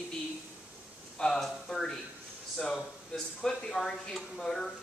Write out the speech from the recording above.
30. So this put the RNK promoter